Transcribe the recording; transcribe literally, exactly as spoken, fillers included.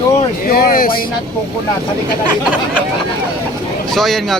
Sure, sure. Why not coconut? Halika na rito. So ayan nga.